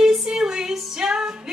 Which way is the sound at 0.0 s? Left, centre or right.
Centre.